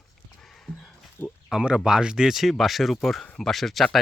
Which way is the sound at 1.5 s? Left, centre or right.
Centre.